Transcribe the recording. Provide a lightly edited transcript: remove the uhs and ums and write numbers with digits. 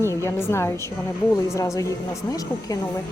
Я не знаю, чи вони були і зразу їх на знижку кинули.